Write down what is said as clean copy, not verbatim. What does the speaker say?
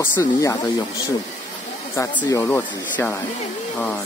士尼亚的勇士在自由落体下来啊。